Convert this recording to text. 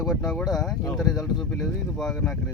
కొట్టినా కూడా ఇంత రిజల్ట్ చూపించలేదు. ఇది బాగా నాకు.